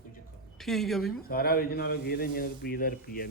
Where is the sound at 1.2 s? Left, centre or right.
Left.